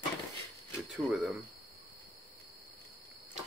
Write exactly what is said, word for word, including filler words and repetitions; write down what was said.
With two of them.